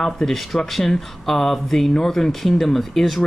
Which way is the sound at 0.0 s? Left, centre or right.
Centre.